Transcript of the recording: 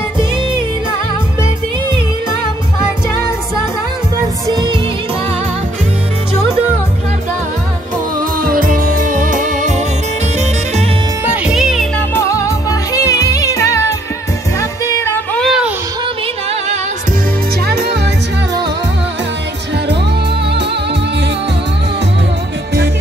Дилам ба дилам ханҷар задан бар сина, ҷудо кардан моро. Маҳинам, маҳинам, тақдирам ҳамин аст. Чаро, чаро, чаро?